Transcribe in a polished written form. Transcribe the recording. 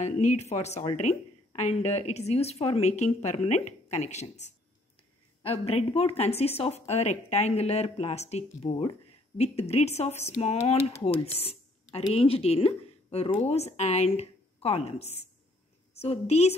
need for soldering, and it is used for making permanent connections. A breadboard consists of a rectangular plastic board with grids of small holes arranged in rows and columns. So these